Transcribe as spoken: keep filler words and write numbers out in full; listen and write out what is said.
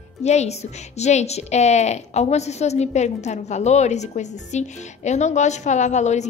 E é isso. Gente, é, algumas pessoas me perguntaram valores e coisas assim. Eu não gosto de falar valores.